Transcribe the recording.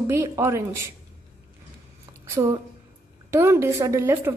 Be orange. So turn this at the left of